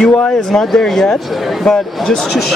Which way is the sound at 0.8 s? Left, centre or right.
Left.